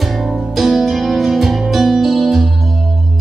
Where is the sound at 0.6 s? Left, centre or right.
Centre.